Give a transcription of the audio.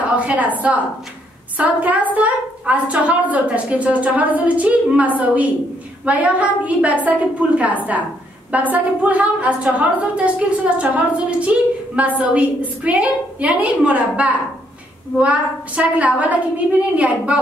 آخر از ساعت. ساعت که هست از چهار ضلع تشکیل شده، چهار ضلع چی؟ مساوی. و یا هم این بکسک پول که هست، بکسک پول هم از چهار ضلع تشکیل شده، چهار ضلع چی؟ مساوی. Square یعنی مربع. و شکل اول که می‌بینین یک.